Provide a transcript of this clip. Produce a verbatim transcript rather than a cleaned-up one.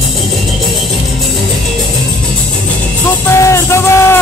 Super, dawaj!